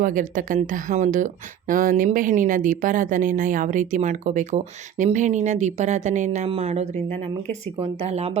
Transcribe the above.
ಆಗಿರ್ತಕ್ಕಂತಹ ಒಂದು ನಿಂಬೆಹಣ್ಣಿನ ದೀಪಾರಾಧನೆಯನ್ನು ಯಾವ ರೀತಿ ಮಾಡ್ಕೋಬೇಕು, ನಿಂಬೆಹಣ್ಣಿನ ದೀಪಾರಾಧನೆಯನ್ನು ಮಾಡೋದ್ರಿಂದ ನಮಗೆ ಸಿಗುವಂತಹ ಲಾಭ.